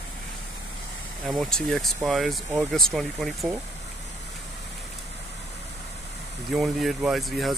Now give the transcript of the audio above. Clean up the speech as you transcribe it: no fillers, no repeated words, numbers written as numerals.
MOT expires August 2024. The only advisory has